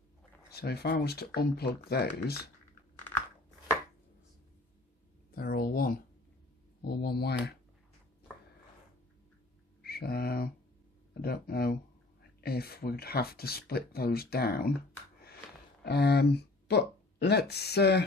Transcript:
So if I was to unplug those, they're all one wire. So I don't know if we'd have to split those down. But let's